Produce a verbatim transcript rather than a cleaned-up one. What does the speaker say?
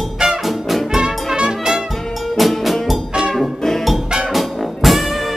(no speech)